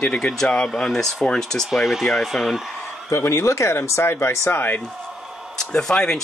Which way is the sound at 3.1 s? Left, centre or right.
Left.